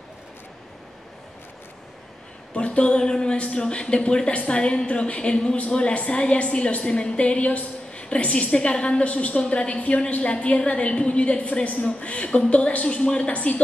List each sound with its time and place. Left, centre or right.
2.5 s a woman's voice: left